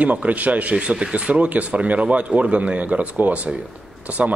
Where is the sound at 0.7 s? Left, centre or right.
Right.